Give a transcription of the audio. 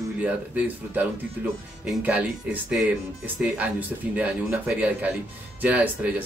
Posibilidad de disfrutar un título en Cali este año, este fin de año, una feria de Cali llena de estrellas.